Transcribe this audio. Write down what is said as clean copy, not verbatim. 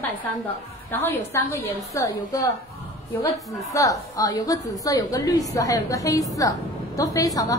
230的，然后有三个颜色，有个紫色啊，有个紫色，有个绿色，还有个黑色，都非常的。